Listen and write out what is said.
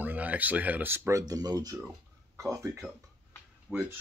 And I actually had a Spread the Mojo coffee cup, which